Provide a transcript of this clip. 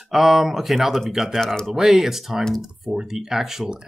Okay, now that we got that out of the way, it's time for the actual